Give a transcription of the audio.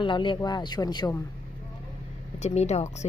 เราเรียกว่าชวนชม มันจะมีดอก